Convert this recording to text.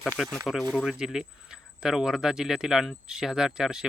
प्रयत्न करूया उर्वरित जिल्हे. तर वर्धा जिल्ह्यातील 80,400.